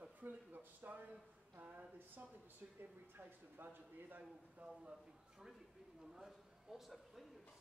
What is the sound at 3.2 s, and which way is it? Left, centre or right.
A man's voice, right.